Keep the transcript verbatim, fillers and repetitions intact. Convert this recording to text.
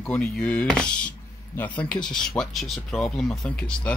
I'm going to use, now I think it's a switch, it's a problem, I think it's this.